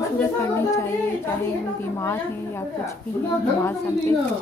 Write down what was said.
सूरत पढ़नी चाहिए, चाहे हम बीमार हैं या कुछ भी हैं, नमाज हम पे।